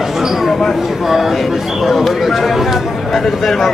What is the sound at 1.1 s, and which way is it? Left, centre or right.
Speech, centre.